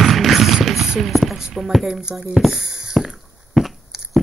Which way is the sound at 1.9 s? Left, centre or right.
Centre.